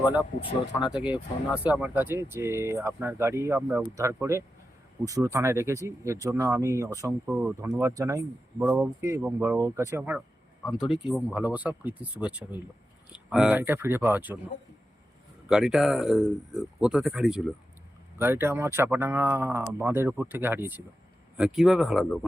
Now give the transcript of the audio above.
বেলা পুরশুড়া থানা থেকে ফোন আসে আমার কাছে যে আপনার গাড়ি আমরা উদ্ধার করে পুরশুড়া থানায় রেখেছি। এর জন্য আমি অসংখ্য ধন্যবাদ জানাই বড়বাবুকে এবং বড়বাবুর কাছে আমার আন্তরিক এবং ভালোবাসা, প্রীতির শুভেচ্ছা রইল আমি গাড়িটা ফিরে পাওয়ার জন্য। গাড়িটা কোথা থেকে হারিয়েছিল? গাড়িটা আমার চাপাডাঙ্গা বাঁধের ওপর থেকে হারিয়েছিল। কিভাবে হারালো?